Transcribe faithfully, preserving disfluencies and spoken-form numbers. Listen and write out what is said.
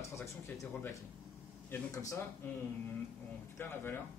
Transaction qui a été rollbackée. Et donc comme ça, on, on récupère la valeur.